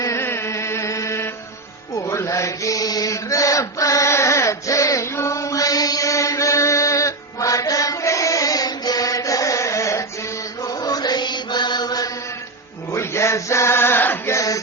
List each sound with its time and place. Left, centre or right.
0.0 s mantra: left
2.0 s chant: left
10.6 s mantra: left
12.9 s chant: left
14.3 s music: left